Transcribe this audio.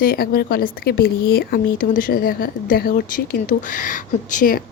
একবারে কলেজ থেকে বেরিয়ে আমি তোমাদের সাথে দেখা দেখা করছি, কিন্তু হচ্ছে।